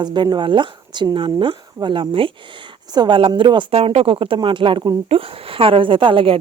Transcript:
Husband వాళ్ళ చిన్న అన్న వాళ్ళ అమ్మాయి. సో వాళ్ళందరూ వస్తూ ఉంటే ఒక్కొక్కరితో మాట్లాడుకుంటూ ఆ రోజైతే అలా.